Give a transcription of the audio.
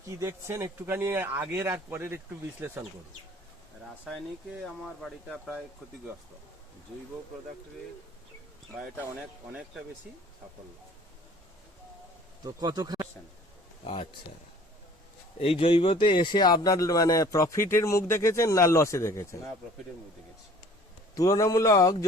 কি দেখছেন একটুখানি আগের আর পরের একটু বিশ্লেষণ করুন। রাসায়নিকে আমার বাড়িটা প্রায় ক্ষতিগ্রস্ত, জৈব প্রোডাক্টের বাড়িটা অনেকটা বেশি সাফল্য। তো কতখানি? আচ্ছা, এই জৈবতে এসে আপনার মানে প্রফিটের মুখ দেখেছেন না লসে দেখেছেন? না, প্রফিটের মুখ দেখেছি। তুলনামূলক।